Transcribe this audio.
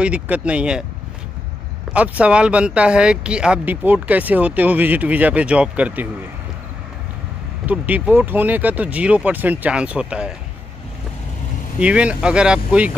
कोई दिक्कत नहीं है। अब सवाल बनता है कि आप डिपोर्ट कैसे होते हो विजिट वीज़ा पे जॉब करते हुए। तो डिपोर्ट होने का तो 0% चांस होता है। इवन अगर आप कोई